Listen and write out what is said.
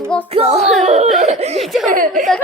죽었어.